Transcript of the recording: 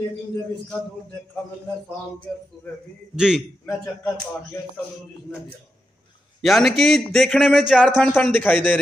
लेकिन जब इसका दूध देखा मैंने शाम के और सुबह भी जी, मैं चक्कर काट गया, इसका दूध इसने दिया। यानी कि देखने में चार थन थन दिखाई दे।